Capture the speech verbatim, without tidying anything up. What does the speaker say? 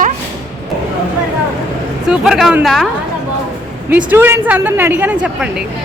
సూపర్గా ఉందా? మీ స్టూడెంట్స్ అందరిని అడిగానని చెప్పండి.